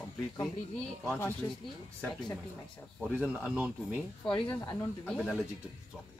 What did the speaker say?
Completely, Completely, consciously, accepting myself. For reason unknown to me, For reasons unknown to me, I've been allergic to strawberries.